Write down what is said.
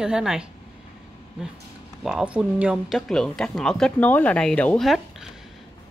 Như thế này. Vỏ phun nhôm chất lượng, các ngõ kết nối là đầy đủ hết.